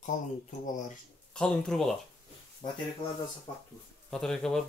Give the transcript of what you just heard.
Калың трубалар. Калың трубалар. Батарейкалар да сапаттуу. Батарейкалар.